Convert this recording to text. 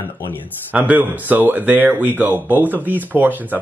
And onions. And boom, so there we go. Both of these portions have